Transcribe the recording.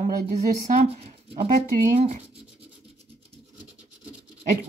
Egyező szám. A betűink egy.